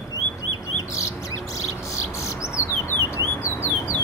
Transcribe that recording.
(no speech)